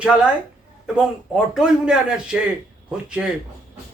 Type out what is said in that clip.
চালায় এবং অটো ইউনিয়নের সে হচ্ছে।